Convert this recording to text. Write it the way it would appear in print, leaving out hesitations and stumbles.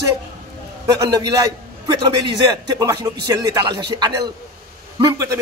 Anndan Vilaj, Prentan Belizè te pran machin ofisyèl leta l al chache Anèl. Menm Prentan.